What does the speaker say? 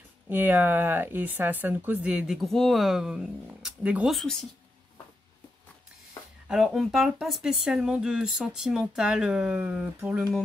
Et ça nous cause des gros soucis. Alors, on ne parle pas spécialement de sentimental pour le moment.